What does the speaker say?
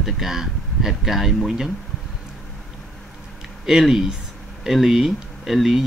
ត្តិការណ៍ហេតុការណ៍មួយអញ្ចឹង។ Ellie Ellie Ellie។